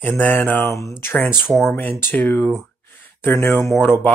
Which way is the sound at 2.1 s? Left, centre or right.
Left.